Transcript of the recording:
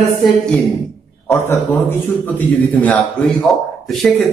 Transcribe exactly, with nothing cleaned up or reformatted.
In, অর্থাৎ কোনো কিছুর প্রতি যদি তুমি আগ্রহী হও, তো সেক্ষেত্রে।